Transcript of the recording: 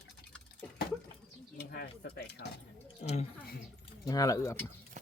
มึงหาสเต็กเขา มึงหาละเอือบ